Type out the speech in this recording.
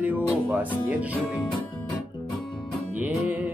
У вас нет жены? Не.